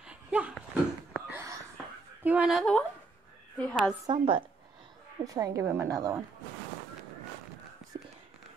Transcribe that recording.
Yeah. Do you want another one? He has some, but I'm trying to give him another one. Let's see.